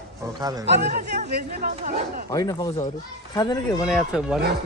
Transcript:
हो, खाँदैन। होइन, पाउँछ अरू। खाँदैन के मलाई याद छ भने।